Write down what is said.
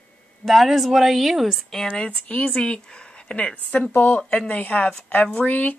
That is what I use, and it's easy and it's simple, and they have every